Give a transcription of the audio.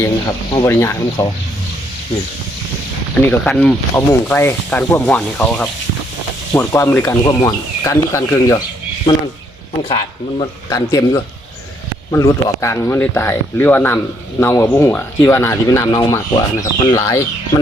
องนะครับเฮาบ่ได้ยากนำเขา นี่ อันนี้ก็กันเอามุ้งใส่กันความร้อนให้เขาครับ หมดความบริการความร้อนกันอยู่กันเครื่องเดียวมันขาดมันกันเต็มอยู่ มันหลุดออกกลางมันได้ตายหรือว่าน้ำเน่ากับบ่หัวคิดว่าน่าสิเป็นน้ำเน่ามากกว่านะครับ มันหลายมัน